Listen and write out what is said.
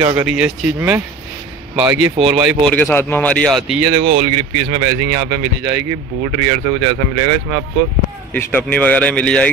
क्या करी है इस चीज़ में। बाकी 4x4 के साथ में हमारी आती है। देखो ऑल ग्रिप की इसमें बैसिंग यहाँ पे मिली जाएगी। बूट रियर से कुछ ऐसा मिलेगा, इसमें आपको स्टपनी वगैरह मिली जाएगी।